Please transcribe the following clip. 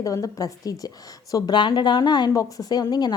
இது வந்து prestige. So பிராண்டடான iron பாக்ஸஸே வந்து இங்கே.